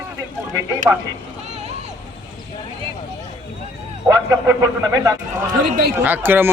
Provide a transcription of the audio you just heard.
পূর্বে এই মাঠে world cup football tournament. আক্রমণ।